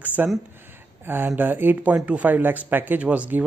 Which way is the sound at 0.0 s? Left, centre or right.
Right.